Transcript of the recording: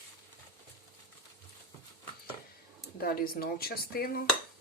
Далі знов частину.